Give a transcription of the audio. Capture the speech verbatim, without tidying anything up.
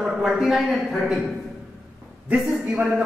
Number twenty-nine and thirty. This is given in the